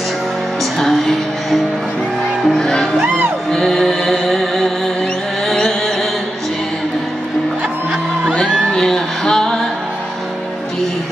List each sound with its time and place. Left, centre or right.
0.7 s music: centre
5.5 s mantra: centre
8.5 s a sound: centre
8.7 s music: centre